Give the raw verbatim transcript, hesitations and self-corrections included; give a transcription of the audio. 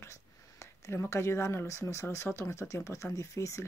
Tenemos que ayudarnos los unos a los otros en estos tiempos tan difíciles.